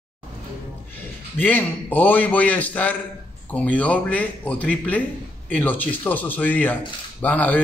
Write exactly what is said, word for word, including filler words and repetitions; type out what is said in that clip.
Bien, hoy voy a estar con mi doble o triple en Los Chistosos hoy día. Van a ver.